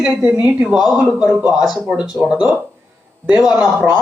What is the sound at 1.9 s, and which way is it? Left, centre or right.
A woman's voice, centre.